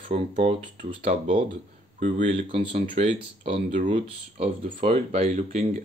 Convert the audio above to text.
From port to starboard, we will concentrate on the roots of the foil by looking